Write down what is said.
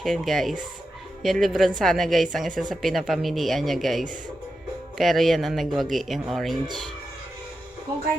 Yan guys. Yan Lebron sana guys, ang isa sa pinapamilian niya guys. Pero yan ang nagwagi, yung orange. Kung kay